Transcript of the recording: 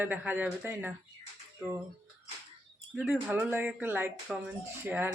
দেখা যাবে, তাই না? তো যদি ভালো লাগে একটা like, comment, share.